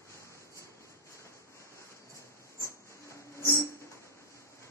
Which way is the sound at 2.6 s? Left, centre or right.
Left.